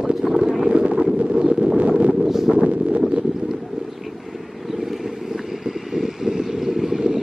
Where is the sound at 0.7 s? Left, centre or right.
Right.